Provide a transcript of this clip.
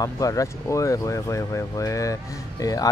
का रश, ओए होए होए होए होए।